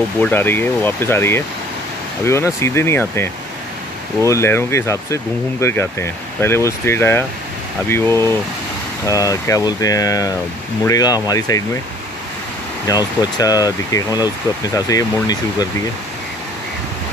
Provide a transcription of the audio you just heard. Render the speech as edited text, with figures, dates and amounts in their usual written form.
वो बोट आ रही है, वो वापस आ रही है। अभी वो ना सीधे नहीं आते हैं, वो लहरों के हिसाब से घूम घूम करके आते हैं। पहले वो स्ट्रेट आया, अभी वो क्या बोलते हैं, मुड़ेगा हमारी साइड में, जहाँ उसको अच्छा दिखेगा, मतलब उसको अपने हिसाब से ये मोड़नी शुरू कर दी है।